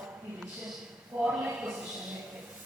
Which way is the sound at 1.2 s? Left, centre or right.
Centre.